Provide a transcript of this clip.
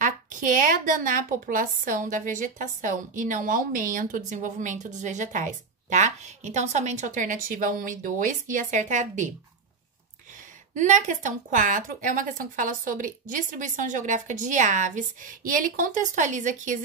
A queda na população da vegetação e não o aumento, o desenvolvimento dos vegetais, tá? Então, somente a alternativa 1 e 2 e a certa é a D. Na questão 4, é uma questão que fala sobre distribuição geográfica de aves e ele contextualiza que